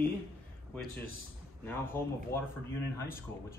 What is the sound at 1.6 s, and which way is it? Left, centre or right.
Speech, centre.